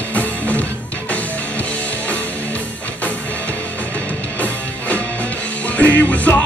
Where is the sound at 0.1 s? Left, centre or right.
Left.